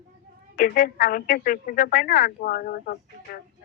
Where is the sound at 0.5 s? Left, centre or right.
Left.